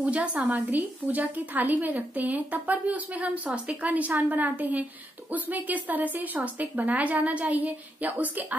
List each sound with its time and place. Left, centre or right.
0.0 s a woman's voice: right